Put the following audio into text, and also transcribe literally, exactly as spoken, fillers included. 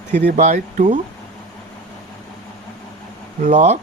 three by two log.